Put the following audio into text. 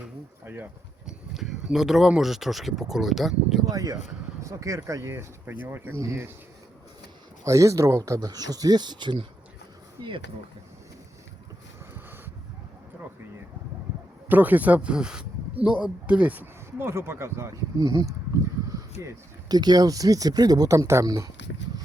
А як? Ну, дрова можеш трошки поколоть, так? Ну а як? Сокирка є, пеньочок є. А є дрова в тебе? Щось є чи ні? Є трохи. Трохи є. Трохи це. Ну, дивись. Можу показати. Угу. Є. Тільки я звідси прийду, бо там темно.